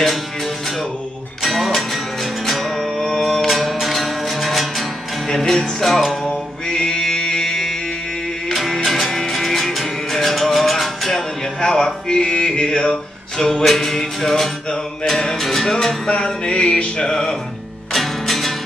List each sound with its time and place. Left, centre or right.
1.6 s music: centre
2.8 s music: centre
3.4 s music: centre
5.3 s music: centre
5.9 s music: centre
6.7 s mantra: left
7.1 s music: left
8.5 s music: centre
11.1 s music: centre
13.4 s music: centre
16.1 s a sound: left
17.9 s music: centre